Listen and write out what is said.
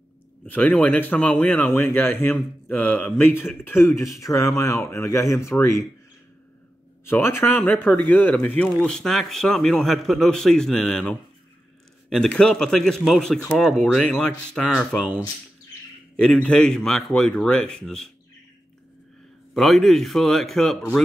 So anyway, next time I went and got him, me two, just to try them out, and I got him three. So I try them, they're pretty good. I mean, if you want a little snack or something, you don't have to put no seasoning in them. And the cup, I think it's mostly cardboard. It ain't like the styrofoam. It even tells you microwave directions. But all you do is you fill that cup room.